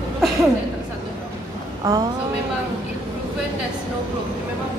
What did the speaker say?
Saya tak satu drop. Oh. So memang it proven there's no growth. Memang.